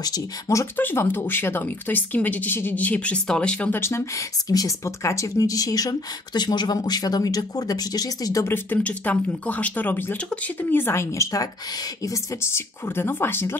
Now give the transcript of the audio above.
Może ktoś Wam to uświadomi, ktoś, z kim będziecie siedzieć dzisiaj przy stole świątecznym, z kim się spotkacie w dniu dzisiejszym, ktoś może Wam uświadomić, że kurde, przecież jesteś dobry w tym czy w tamtym, kochasz to robić, dlaczego ty się tym nie zajmiesz, tak? I wy stwierdzicie, kurde, no właśnie, dlaczego?